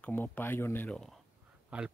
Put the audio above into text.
Como Pioneer o.